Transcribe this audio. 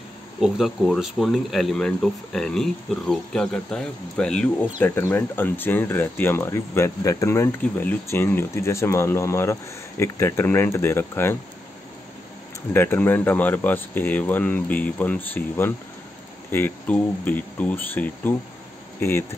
Of the corresponding element of any row. क्या कहता है, value of determinant unchange रहती है हमारी, डेटरमिनेंट की वैल्यू चेंज नहीं होती। जैसे मान लो हमारा एक डेटरमिनेंट दे रखा है, डेटरमिनेंट हमारे पास a1 b1 c1, a2 b2 c2, a3।